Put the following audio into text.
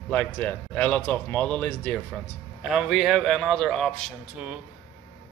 Like that. A lot of model is different. And we have another option to